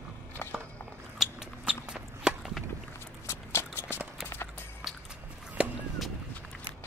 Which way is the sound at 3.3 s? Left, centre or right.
Left.